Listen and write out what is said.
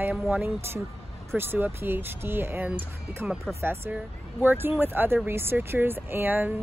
I am wanting to pursue a PhD and become a professor. Working with other researchers and